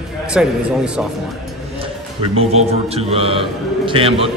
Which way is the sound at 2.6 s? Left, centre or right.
Right.